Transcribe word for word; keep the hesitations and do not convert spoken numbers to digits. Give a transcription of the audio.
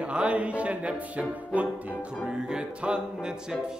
Eichenäpfchen und die Krüge Tannenzäpfchen.